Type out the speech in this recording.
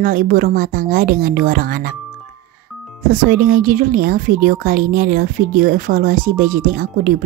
Ibu rumah tangga dengan dua orang anak. Sesuai dengan judulnya, video kali ini adalah video evaluasi budgeting aku di